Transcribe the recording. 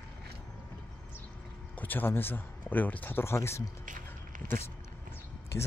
고쳐가면서 오래오래 타도록 하겠습니다. 일단.